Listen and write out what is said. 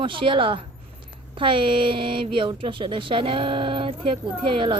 Muaj siab los thaij video rau sawv daws saib na, thiab kuv thiaj yuav los.